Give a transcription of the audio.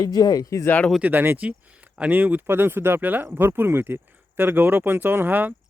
जी आहे ही जाड होते दाण्याची आणि उत्पादनसुद्धा आपल्याला भरपूर मिळते. तर गौरव 55 हा.